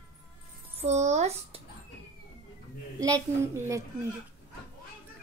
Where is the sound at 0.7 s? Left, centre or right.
Right.